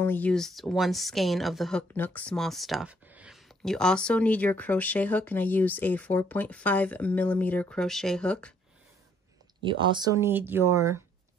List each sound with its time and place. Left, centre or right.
0.0 s speech: centre
9.6 s speech: centre